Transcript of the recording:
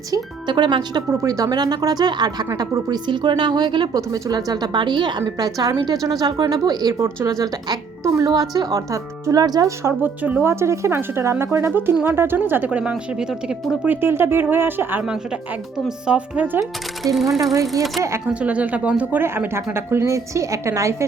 যাতে করে মাংসটা পুরোপুরি দমে রান্না করা যায়। আর ঢাকনাটা পুরোপুরি সিল করে নেওয়া হয়ে গেলে প্রথমে চুলার জালটা বাড়িয়ে আমি প্রায় 4 মিনিটের জন্য জাল করে নেব। এরপর চুলার জালটা একদম লো আছে, অর্থাৎ চুলার জাল সর্বোচ্চ লো আঁচে রেখে মাংসটা রান্না করে নেব 3 ঘন্টার জন্য, যাতে করে মাংসের ভেতর থেকে পুরোপুরি তেলটা বের হয়ে আসে আর মাংসটা একদম সফট হয়ে যায়। 3 ঘন্টা হয়ে গিয়েছে। এখন চুলার জালটা বন্ধ করে আমি ঢাকনাটা খুলে নিচ্ছি। একটা নাইফের